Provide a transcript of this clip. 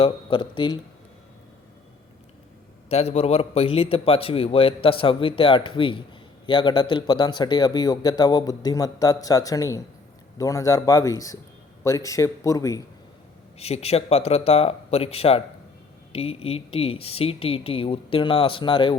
करतील. त्याचबरोबर पहिली ते पाचवी व इयत्ता सहावी ते आठवी या गटातील पदांसाठी अभियोग्यता व बुद्धिमत्ता चाचणी 2022 परीक्षेपूर्वी शिक्षक पात्रता परीक्षा TET CTET उत्तीर्ण असणारे.